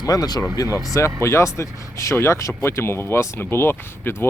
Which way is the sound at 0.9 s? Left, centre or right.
Left.